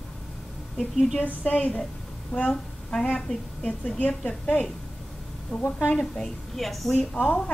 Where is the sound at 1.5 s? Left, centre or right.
Left.